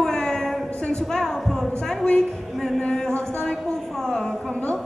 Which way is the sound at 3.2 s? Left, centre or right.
Centre.